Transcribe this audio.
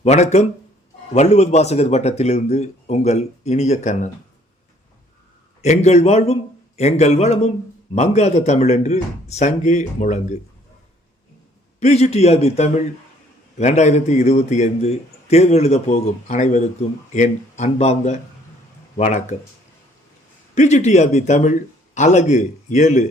வணக்கம். வள்ளுவர் வாசகர் வட்டத்திலிருந்து உங்கள் இனிய கண்ணன். எங்கள் வாழ்வும் எங்கள் வளமும் மங்காத தமிழ் என்று சங்கே முழங்கு. பிஜிடிஆர்பி தமிழ் 2025 தேர்வெழுத போகும் அனைவருக்கும் என் அன்பார்ந்த வணக்கம். பிஜிடிஆர்பி தமிழ் அலகு 7.